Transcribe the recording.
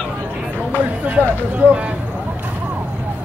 Don't waste the back. Let's go.